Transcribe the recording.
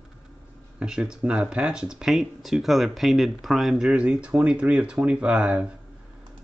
Actually, it's not a patch, it's paint. Two-color painted prime jersey, 23 of 25.